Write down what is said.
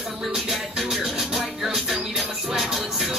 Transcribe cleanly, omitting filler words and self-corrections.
I'm really that duder. White girls tell me that my swag looks.